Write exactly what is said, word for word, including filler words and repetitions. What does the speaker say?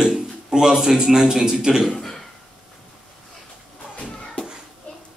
Proverbs twenty-nine twenty-three.